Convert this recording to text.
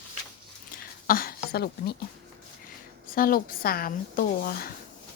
อ่ะ สรุปอันนี้ สรุป3ตัว